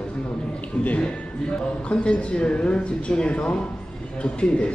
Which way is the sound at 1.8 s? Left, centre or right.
Left.